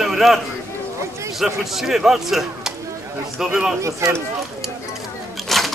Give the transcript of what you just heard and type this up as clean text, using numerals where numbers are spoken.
Rad, że w uczciwej walce zdobyłam to serce.